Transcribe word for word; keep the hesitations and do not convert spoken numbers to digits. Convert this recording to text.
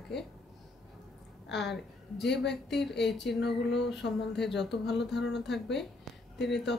আর যে ব্যক্তির এই চিহ্নগুলো সম্বন্ধে যত ভালো ধারণা থাকবে, তিনি তত।